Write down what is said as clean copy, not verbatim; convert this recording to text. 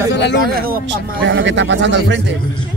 La luna. Vean lo que está pasando al frente.